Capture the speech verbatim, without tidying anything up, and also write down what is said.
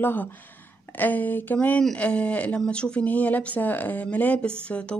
لها. آه كمان آه لما تشوف ان هي لابسة آه ملابس طويلة.